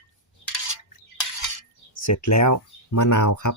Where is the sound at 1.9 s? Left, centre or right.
Left.